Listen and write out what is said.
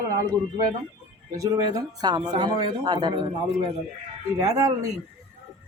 నాలుగు: ఋగ్వేదం, యజుర్వేదం, సామవేదం, అథర్వవేదం, నాలుగు వేదాలు. ఈ వేదాలని.